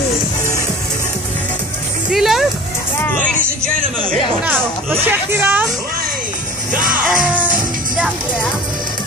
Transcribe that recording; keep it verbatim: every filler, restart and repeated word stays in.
Die leuk? Ja. Ladies and gentlemen. Nou, wat zeg je dan? Uh, dankjewel.